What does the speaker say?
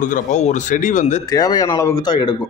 கொடுக்குறப்போ ஒரு செடி வந்து தேவையான அளவுக்கு தான் எடுக்கும்.